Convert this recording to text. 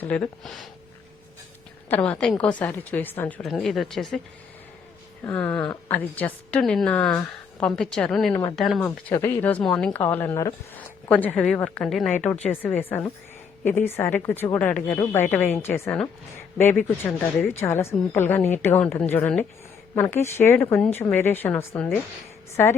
లేదు. తర్వాత ఇంకో శారీ చూపిస్తాను చూడండి. ఇది వచ్చేసి అది జస్ట్ నిన్న పంపించారు, నిన్న మధ్యాహ్నం పంపించారు. ఈరోజు మార్నింగ్ కావాలన్నారు. కొంచెం హెవీ వర్క్ అండి, నైట్ అవుట్ చేసి వేశాను. ఇది శారీ కుచ్చి కూడా అడిగారు, బయట వేయించేసాను. బేబీ కుచ్చి అంటారు ఇది. చాలా సింపుల్గా నీట్గా ఉంటుంది చూడండి. మనకి షేడ్ కొంచెం వేరియేషన్ వస్తుంది శారీ.